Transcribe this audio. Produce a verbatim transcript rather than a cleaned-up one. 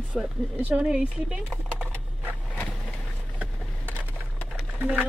Flip. Johnny, are you sleeping? No.